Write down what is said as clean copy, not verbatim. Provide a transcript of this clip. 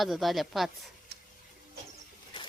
वाजत आल्या 5.